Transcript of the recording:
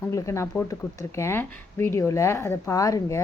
உங்களுக்கு நான் போட்டு கொடுத்துருக்கேன் வீடியோவில், அதை பாருங்கள்.